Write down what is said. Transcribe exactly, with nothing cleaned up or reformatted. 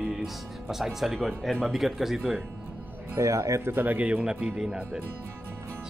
Is masakit sa likod and mabigat kasi ito eh. Kaya ito talaga yung napili natin.